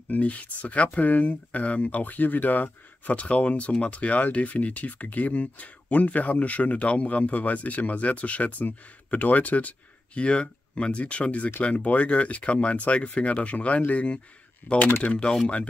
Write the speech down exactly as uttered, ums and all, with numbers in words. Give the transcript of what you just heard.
Nichts rappeln. Ähm, auch hier wieder Vertrauen zum Material definitiv gegeben. Und wir haben eine schöne Daumenrampe, weiß ich immer sehr zu schätzen. Bedeutet hier, man sieht schon diese kleine Beuge, ich kann meinen Zeigefinger da schon reinlegen, baue mit dem Daumen ein